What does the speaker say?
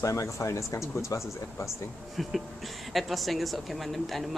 Zweimal gefallen ist. Ganz kurz, was ist Adbusting? Adbusting ist, okay, man nimmt eine